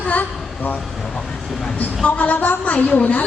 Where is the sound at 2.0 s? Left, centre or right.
Left.